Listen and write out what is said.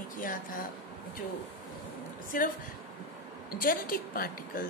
किया था जो सिर्फ जेनेटिक पार्टिकल।